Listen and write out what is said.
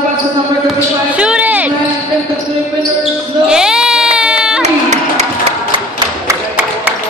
Shoot it! Yeah!